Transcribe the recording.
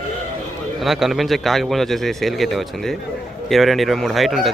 నాకు కనిపించే కాకి పుంజు వచ్చేసి సేల్కి అయితే వచ్చింది. 22-23 హైట్ ఉంటుంది.